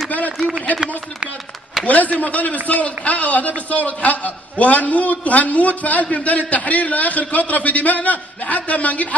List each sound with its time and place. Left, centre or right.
1.9 s a man's voice: left